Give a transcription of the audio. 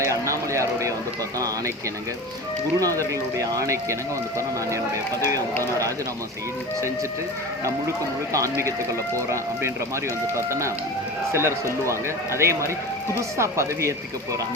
அண்ணாமலையாருடைய வந்து பார்த்தோன்னா ஆணைக்கு இணங்க, குருநாதர்களுடைய ஆணைக்கு இணங்க வந்து பார்த்தோன்னா நான் என்னுடைய பதவியை வந்து பார்த்தோன்னா ராஜினாமா செஞ்சுட்டு நான் முழுக்க முழுக்க ஆன்மீகத்துக்குள்ளே போகிறேன் அப்படின்ற மாதிரி வந்து பார்த்தோன்னா சிலர் சொல்லுவாங்க. அதே மாதிரி புதுசாக பதவி ஏற்றுக்க போகிற.